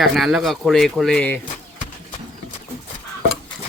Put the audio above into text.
จากนั้นแล้วก็โคเลโคเล